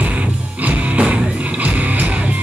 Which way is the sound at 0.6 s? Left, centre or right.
Right.